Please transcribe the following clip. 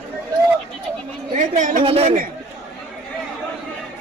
ಸ್ನೇಹಿತರೆ, ಎಲ್ಲ ಬನ್ನಿ.